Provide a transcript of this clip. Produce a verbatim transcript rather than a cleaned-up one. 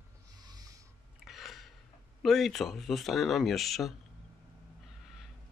No i co? Zostanie nam jeszcze.